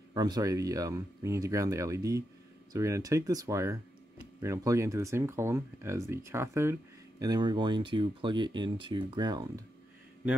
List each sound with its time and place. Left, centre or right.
0.1 s speech: centre